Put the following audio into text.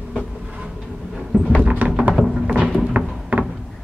(no speech)